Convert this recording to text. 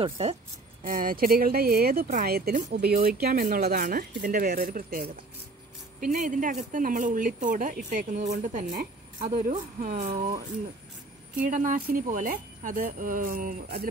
തൊട്ട് ചെടികളുടെ ഏത് പ്രായത്തിലും ഉപയോഗിക്കാം എന്നുള്ളതാണ് ഇതിന്റെ വേറൊരു പ്രത്യേകത. പിന്നെ ഇതിന്റെ അകത്ത് നമ്മൾ ഉള്ളിത്തോട് ഇട്ടേക്കുന്നത് കൊണ്ട് തന്നെ അതൊരു കീടനാശിനി പോലെ അതിൽ.